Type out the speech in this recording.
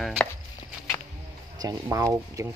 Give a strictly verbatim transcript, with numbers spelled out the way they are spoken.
ចាញ់បោកអញ្ចឹង។